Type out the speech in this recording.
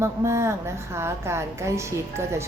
มากๆนะคะ การใกล้ชิดก็จะ